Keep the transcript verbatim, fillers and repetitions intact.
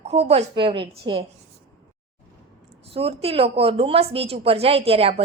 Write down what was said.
ખૂબ જ ફેવરિટ છે. સુરતી લોકો ડુમસ બીચ ઉપર જાય ત્યારે આ.